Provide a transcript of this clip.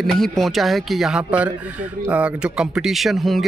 नहीं पहुंचा है कि यहाँ पर जो कंपटीशन होंगे।